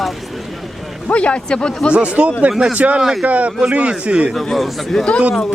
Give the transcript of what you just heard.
Бояться, бо вони Заступник начальника поліції. Тут.